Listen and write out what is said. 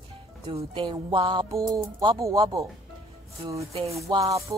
Do they wobble, wobble, wobble? Do they wobble?